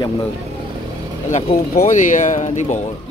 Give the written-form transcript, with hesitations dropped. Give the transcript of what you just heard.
Dòng người. Đây là khu phố đi bộ.